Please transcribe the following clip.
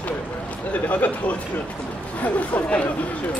だって赤とってなったんだ。